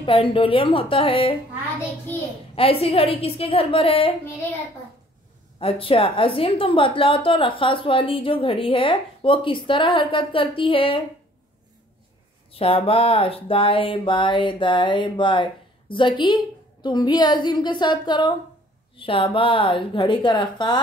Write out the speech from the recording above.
Pendulum होता है। हाँ देखिए। ऐसी घड़ी किसके घर पर है? मेरे घर पर। अच्छा अजीम, तुम बतलाओ तो रखास वाली जो घड़ी है वो किस तरह हरकत करती है? शाबाश, दाएं बाएं दाएं बाएं। जकी, तुम भी अजीम के साथ करो। शाबाश, घड़ी का रखास।